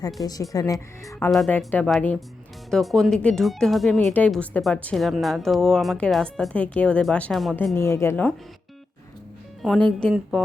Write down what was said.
থাকে সেখানে আলাদা একটা বাড়ি। তো কোন দিক দিয়ে ঢুকতে হবে আমি এটাই বুঝতে পারছিলাম না। তো ও আমাকে রাস্তা থেকে ওদের বাসার মধ্যে নিয়ে গেল। অনেক দিন পর।